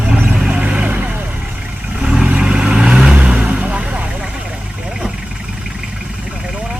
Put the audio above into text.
ระวังก็ได้ระวังก็ได้เดี๋ยวก่อน ไปโลนะ